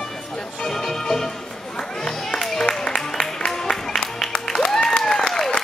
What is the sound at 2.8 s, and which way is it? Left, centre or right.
Music, left.